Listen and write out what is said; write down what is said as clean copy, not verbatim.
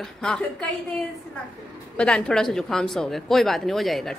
हाँ। कई देर से ना। पता नहीं, थोड़ा सा जुकाम सा हो गया, कोई बात नहीं, हो जाएगा।